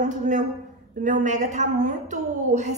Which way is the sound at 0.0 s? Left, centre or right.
Right.